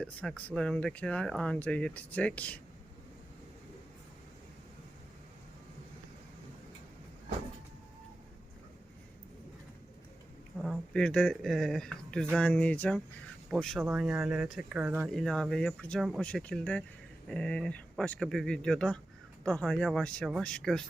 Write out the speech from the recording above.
Saksılarımdakiler anca yetecek. Bir de düzenleyeceğim. Boşalan yerlere tekrardan ilave yapacağım. O şekilde başka bir videoda daha yavaş yavaş göstereceğim.